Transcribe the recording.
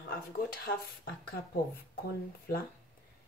I've got half a cup of corn flour.